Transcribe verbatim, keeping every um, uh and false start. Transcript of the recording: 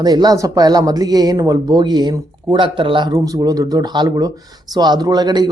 ಅಂದರೆ ಎಲ್ಲ ಸ್ವಲ್ಪ ಎಲ್ಲ ಮೊದಲಿಗೆ ಏನು ಅಲ್ಲಿ ಬೋಗಿ ಏನು ಕೂಡಾಕ್ತಾರಲ್ಲ ರೂಮ್ಸ್ಗಳು, ದೊಡ್ಡ ದೊಡ್ಡ ಹಾಲ್ಗಳು, ಸೊ ಅದ್ರೊಳಗಡೆ.